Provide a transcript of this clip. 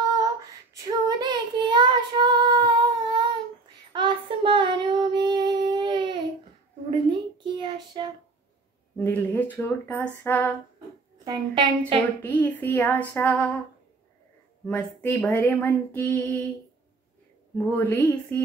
छूने की आशा, आसमानों में उड़ने की आशा. दिल है छोटा सा, ton ton ton. छोटी सी आशा, मस्ती भरे मन की भोली सी.